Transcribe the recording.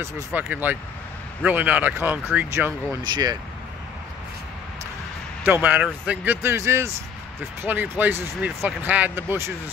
This was fucking like really not a concrete jungle and shit. Don't matter. The good news is there's plenty of places for me to fucking hide in the bushes and